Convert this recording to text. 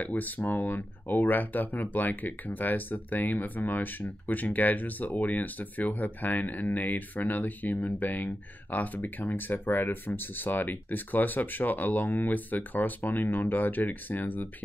With Smolen, all wrapped up in a blanket, conveys the theme of emotion, which engages the audience to feel her pain and need for another human being after becoming separated from society. This close-up shot, along with the corresponding non-diegetic sounds of the